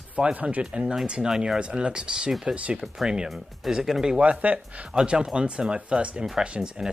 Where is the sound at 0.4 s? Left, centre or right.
Right.